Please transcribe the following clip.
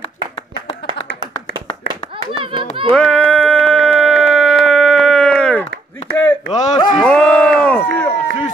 Ouais. Oh.